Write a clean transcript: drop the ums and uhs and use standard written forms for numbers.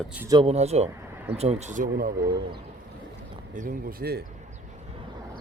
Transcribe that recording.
지저분하죠. 엄청 지저분하고 이런 곳이.